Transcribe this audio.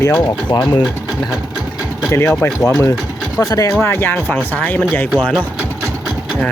ลี้ยวออกขวามือนะครับ มันจะเลี้ยวไปขวามือ ก็แสดงว่ายางฝั่งซ้ายมันใหญ่กว่าเนาะ